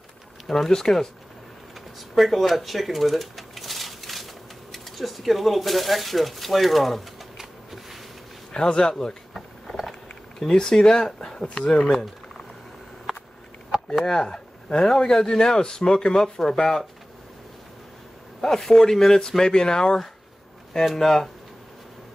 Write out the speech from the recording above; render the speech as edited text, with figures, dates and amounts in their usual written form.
And I'm just going to sprinkle that chicken with it just to get a little bit of extra flavor on them. How's that look? Can you see that? Let's zoom in. Yeah. And all we got to do now is smoke him up for about 40 minutes, maybe an hour. And